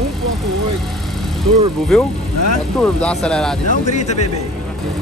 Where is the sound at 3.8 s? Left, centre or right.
Centre.